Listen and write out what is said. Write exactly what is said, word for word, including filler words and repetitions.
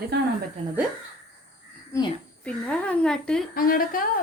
കാണാൻ പറ്റണത് ഇങ്ങനെ. പിന്നെ അങ്ങോട്ട് അങ്ങോട്ടൊക്കെ.